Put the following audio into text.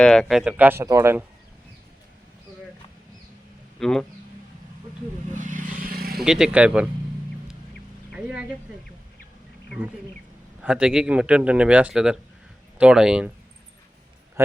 काय तर काशा तोडायला मग घेते काय पण. हाते घे की मग, टणटणे बी असलं तर तोडा येईन.